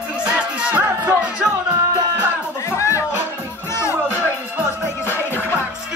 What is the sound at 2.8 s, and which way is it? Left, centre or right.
Music, left.